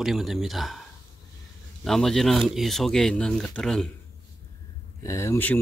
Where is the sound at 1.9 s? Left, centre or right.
Centre.